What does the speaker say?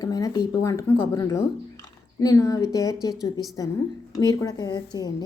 రకమైన తీపి వంటకం కొబ్బరి ఉండలు. నేను అవి తయారు చేసి చూపిస్తాను, మీరు కూడా తయారు చేయండి.